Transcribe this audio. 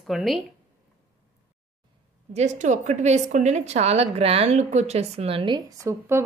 Just ఒక్కటి వేసుకుంటేనే చాలా గ్రాండ్ లుక్ వచ్చేస్తుందండి. సూపర్.